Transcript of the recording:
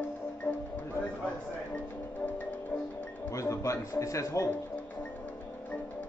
What does the button say? Where's the button? It says hold.